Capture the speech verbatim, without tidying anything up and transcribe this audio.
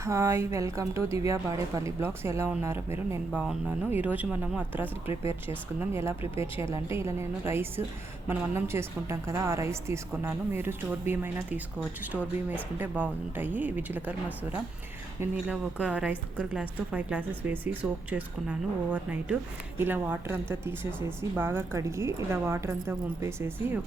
Hi, welcome to Divya Badepalli blogs. ఎలా ఉన్నారు మీరు? నేను బాగున్నాను. ఈరోజు మనము అత్రాసులు ప్రిపేర్ చేసుకుందాం. ఎలా ప్రిపేర్ చేయాలంటే, ఇలా నేను రైస్ మనం అన్నం చేసుకుంటాం కదా, ఆ రైస్ తీసుకున్నాను. మీరు స్టోర్ బియ్యం అయినా తీసుకోవచ్చు. స్టోర్ బియ్యం వేసుకుంటే బాగుంటాయి. ఇవి జీలకర్ర మసూర. నేను ఇలా ఒక రైస్ కుక్కర్ గ్లాస్తో ఫైవ్ గ్లాసెస్ వేసి సోక్ చేసుకున్నాను ఓవర్ నైట్. ఇలా వాటర్ అంతా తీసేసేసి బాగా కడిగి ఇలా వాటర్ అంతా వంపేసేసి.